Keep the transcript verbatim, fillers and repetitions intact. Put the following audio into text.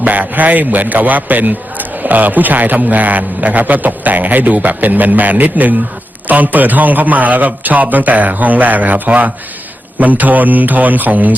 แบบให้เหมือนกับว่าเป็นเอ่อผู้ชายทำงานนะครับ ก็ตกแต่งให้ดูแบบเป็นแมนๆนิดนึง ตอนเปิดห้องเข้ามาแล้วก็ชอบตั้งแต่ห้องแรกนะครับ เพราะว่า มันโทนโทนของ